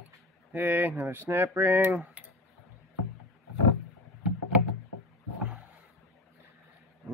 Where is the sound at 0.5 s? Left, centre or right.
Right.